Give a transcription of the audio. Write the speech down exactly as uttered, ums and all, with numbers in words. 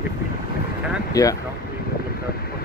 If we, if we can. Yeah. If not, we will look at.